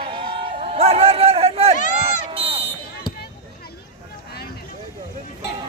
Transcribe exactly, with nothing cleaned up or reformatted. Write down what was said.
मार मार मार मार।